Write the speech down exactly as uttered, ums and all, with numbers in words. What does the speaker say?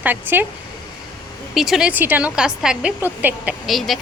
থাকছে, পিছনে ছিটানো কাজ থাকবে প্রত্যেকটা। এই দেখেন।